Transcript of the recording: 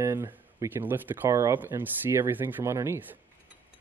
Then we can lift the car up and see everything from underneath.